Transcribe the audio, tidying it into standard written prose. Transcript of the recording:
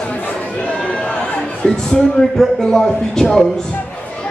He'd soon regret the life he chose.